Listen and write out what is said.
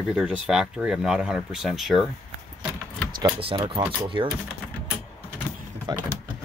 Maybe they're just factory. I'm not 100% sure. It's got the center console here. If I can